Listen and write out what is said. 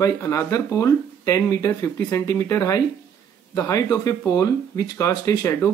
By another pole 10 meter 50 centimeter high. The height of a pole which cast a shadow.